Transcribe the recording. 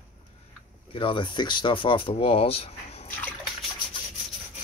Get all the thick stuff off the walls.